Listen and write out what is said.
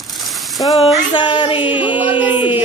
Go, Zari!